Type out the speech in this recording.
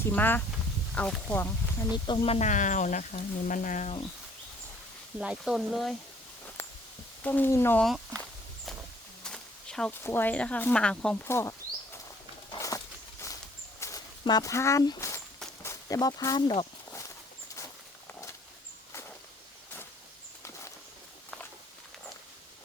สิมาเอาของอันนี้ต้นมะนาวนะคะนี่มะนาว หลายต้นเลย ก็มีน้อง ชาวกล้วยนะคะ หมาของพ่อ หมาพาน แต่บ่พานดอก